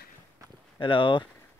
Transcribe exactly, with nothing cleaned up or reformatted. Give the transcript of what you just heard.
Hello.